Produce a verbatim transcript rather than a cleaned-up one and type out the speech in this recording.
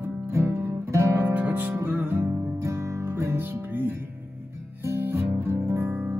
I've touched my Prince of Peace.